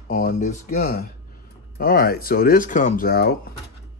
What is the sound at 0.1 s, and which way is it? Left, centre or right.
Speech, left.